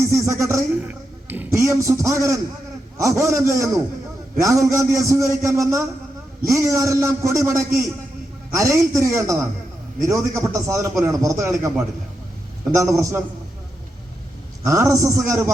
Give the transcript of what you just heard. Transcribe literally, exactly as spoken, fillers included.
C secretary P M Sudhakaran ആഹ്വാനം ചെയ്യുന്നു. രാഹുൽ ഗാന്ധിയെ സ്വീകരിക്കാൻ വന്ന ലീഗുകാരെല്ലാം കൊടിമടക്കി അരയിൽ തിരുകേണ്ടതാണ്. നിരോധിക്കപ്പെട്ട സാധനം പോലെയാണ്, പുറത്ത് കാണിക്കാൻ പാടില്ല. എന്താണ് പ്രശ്നം? R S എസ്സുകാർ.